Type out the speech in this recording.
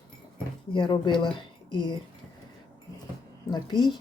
Я робила і напій.